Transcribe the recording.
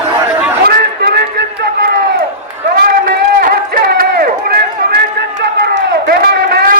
Police তুমি চিন্তা করো, তোমার মেয়ে হচ্ছে। পুলিশ তুমি চিন্তা করো, তোমার মেয়ে।